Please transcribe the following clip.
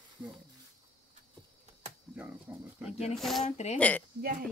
No. Ya no como. ¿A quiénes quedaban tres? Ya.